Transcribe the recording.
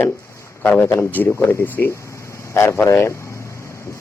কারণ এখানে আমি জিরো করে দিছি। এরপরে।